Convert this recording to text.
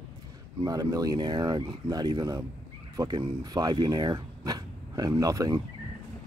I'm not a millionaire. I'm not even a fucking five-year. I have nothing.